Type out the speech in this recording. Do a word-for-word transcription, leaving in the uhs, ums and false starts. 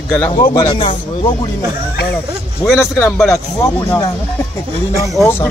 Gwogulina, gwogulina. Gugenda sigala mu barracks. Gwogulina.